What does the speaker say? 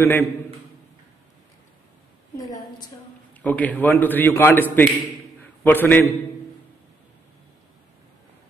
Your name? Nilancha. Okay, 1, 2, 3. You can't speak. What's your name?